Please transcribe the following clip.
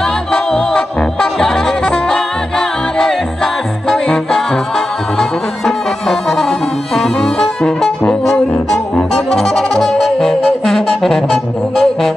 Ya les pagaré esas cuentas. Por uno de los traidores tuve.